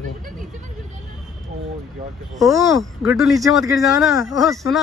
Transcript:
ओ गुड्डू नीचे मत गिर जाना। ओ सुना।